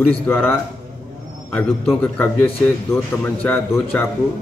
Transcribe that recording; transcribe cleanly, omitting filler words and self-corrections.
Police द्वारा अभियुक्तों के कब्जे से 2 तमंचा, 2 चाकू।